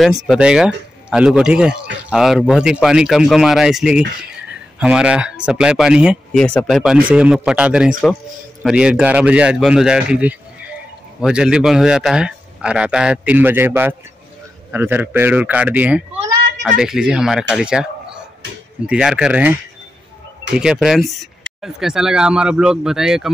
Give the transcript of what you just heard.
Friends बताइएगा आलू को, ठीक है। और बहुत ही पानी कम कम आ रहा है, इसलिए कि हमारा सप्लाई पानी है, ये सप्लाई पानी से ही हम लोग पटा दे रहे हैं इसको। और ये 11 बजे आज बंद हो जाएगा क्योंकि बहुत जल्दी बंद हो जाता है और आता है 3 बजे बाद। और उधर पेड़ उड़ काट दिए हैं। और देख लीजिए हमारा कालीचा इंतज़ार कर रहे हैं, ठीक है फ्रेंड्स। कैसा लगा हमारा ब्लॉग बताइए।